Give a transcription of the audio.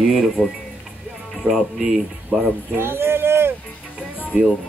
Beautiful drop knee bottom turn. Still.